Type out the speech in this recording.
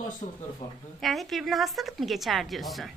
Hastalıkları farklı. Yani hep birbirine hastalık mı geçer diyorsun?